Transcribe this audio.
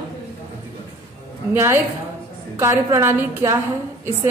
न्यायिक कार्यप्रणाली क्या है, इसे।